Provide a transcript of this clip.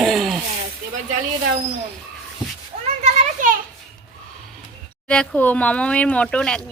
এবার জ্বালিয়ে দাও উনুন। উনুন জ্বালাবে কে? দেখো মামামের মটন।